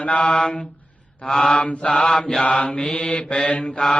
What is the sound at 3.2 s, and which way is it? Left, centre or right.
Mantra, left.